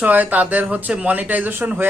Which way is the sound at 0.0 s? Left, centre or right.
Right.